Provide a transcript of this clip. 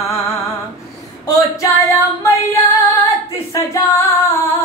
او چایا میت سجا۔